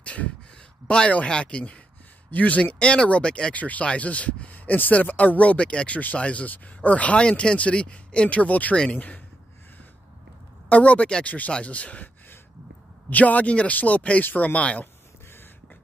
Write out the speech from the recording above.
Biohacking, using anaerobic exercises instead of aerobic exercises or high intensity interval training. Aerobic exercises, jogging at a slow pace for a mile.